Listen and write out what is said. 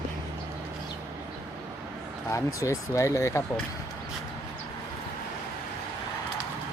ฐานสวยๆเลยครับผม